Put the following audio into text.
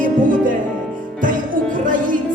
Буде, та й українці.